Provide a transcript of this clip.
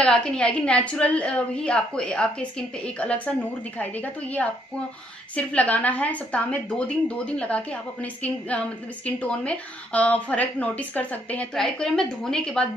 लगा के नहीं आएगी, नेचुरल भी आपको आपके स्किन पे एक अलग सा नूर दिखाई देगा। तो ये आपको सिर्फ लगाना है सप्ताह में 2 दिन, 2 दिन लगा के आप अपने स्किन मतलब स्किन टोन में फर्क नोटिस कर सकते हैं। ट्राई करें, मैं धोने के बाद।